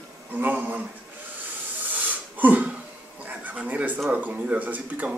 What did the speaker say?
No mames. La habanera estaba comida, o sea, sí pica mucho.